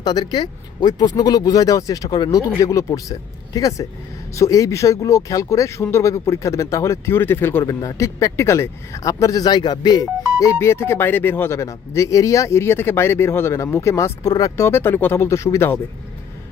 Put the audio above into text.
তাদেরকে ওই প্রশ্নগুলো বুঝাই দেওয়ার চেষ্টা করবেন নতুন যেগুলো পড়ছে, ঠিক আছে? সো এই বিষয়গুলো খেয়াল করে সুন্দরভাবে পরীক্ষা দেবেন, তাহলে থিওরিতে ফেল করবেন না। ঠিক প্র্যাকটিক্যালে আপনার যে জায়গা বে, এই বে থেকে বাইরে বের হওয়া যাবে না, যে এরিয়া, এরিয়া থেকে বাইরে বের হওয়া যাবে না, মুখে মাস্ক পরে রাখতে হবে, তাহলে কথা বলতে সুবিধা হবে।